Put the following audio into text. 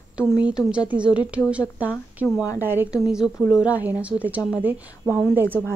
तुम्ही तुमच्या तिजोरीत ठेवू शकता किंवा डायरेक्ट तुम्ही जो फुलोरा आहे ना सो त्याच्यामध्ये वाहून द्यायचं.